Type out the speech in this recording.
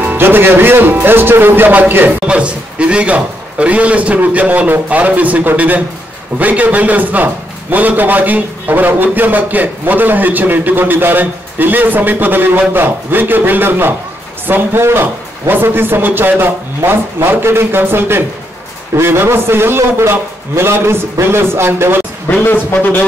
ಜೊತೆಗೆ real estate ಉದ್ಯಮಕ್ಕೆ ಇದೀಗ ರಿಯಲ್ ಎಸ್ಟೇಟ್ ಉದ್ಯಮವನ್ನು ಆರಂಭಿಸಿಕೊಂಡಿದೆ. ವಿಕೆ ಬಿಲ್ಡರ್ಸ್ ನ ಮೂಲಕವಾಗಿ ಅವರ ಉದ್ಯಮಕ್ಕೆ ಮೊದಲ ಹೆಜ್ಜೆಯನ್ನು ಇಟ್ಟುಕೊಂಡಿದ್ದಾರೆ. ಇಲ್ಲಿಯೇ ಸಮೀಪದಲ್ಲಿರುವಂತಹ ವಿಕೆ ಬಿಲ್ಡರ್ ನ ಸಂಪೂರ್ಣ ವಸತಿ ಸಮುಚ್ಚಯದ ಮಾರ್ಕೆಟಿಂಗ್ ಕನ್ಸಲ್ಟೆಂಟ್ ಈ ವ್ಯವಸ್ಥೆ ಎಲ್ಲವೂ ಕೂಡ ಮಿಲಾಗ್ರಿಸ್ builders and builders ಮತ್ತು.